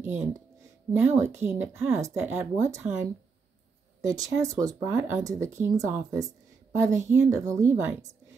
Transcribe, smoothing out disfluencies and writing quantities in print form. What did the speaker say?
End. Now it came to pass that at what time the chest was brought unto the king's office by the hand of the Levites.